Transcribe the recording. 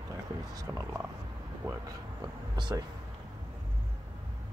Don't think it's gonna work, but we'll see.